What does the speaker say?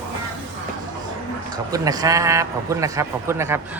ขอบคุณนะครับ ขอบคุณนะครับ ขอบคุณนะครับ